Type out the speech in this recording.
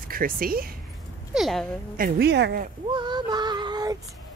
Chrissy. Hello. And we are at Walmart.